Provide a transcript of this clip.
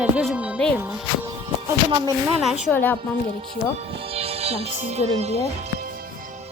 Gözükmüyor, değil mi? O zaman benim hemen şöyle yapmam gerekiyor. Yani siz görün diye.